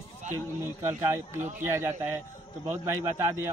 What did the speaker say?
Chemical का प्रयोग किया जाता है। तो बहुत भाई बता दिया।